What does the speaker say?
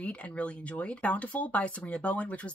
And really enjoyed. Bountiful by Sarina Bowen, which was